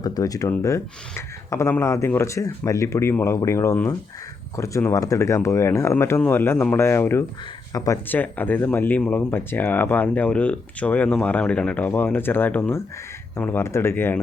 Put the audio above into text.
അടുപ്പത്ത് വെച്ചിട്ടുണ്ട്. അപ്പോൾ നമ്മൾ ആദ്യം കുറച്ച് മല്ലിപ്പൊടിയും മുളക് പൊടിയും കൂടെ ഒന്ന് കുറച്ചൊന്ന് വറുത്തെടുക്കാൻ പോവുകയാണ്. അത് മറ്റൊന്നുമല്ല, നമ്മുടെ ഒരു ആ പച്ച, അതായത് മല്ലിയും മുളകും പച്ച, അപ്പോൾ അതിന്റെ ആ ഒരു ചുവയൊന്ന് മാറാൻ വേണ്ടിയിട്ടാണ് കേട്ടോ. അപ്പോൾ അതിനെ ചെറുതായിട്ടൊന്ന് നമ്മൾ വറുത്തെടുക്കുകയാണ്.